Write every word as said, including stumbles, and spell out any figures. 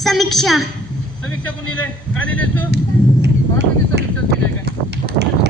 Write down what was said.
समीक्षा. समीक्षा कोण लिहिलंय? काय लिहिलंयस तू? पाहतो की समीक्षा लिहिलंय काय?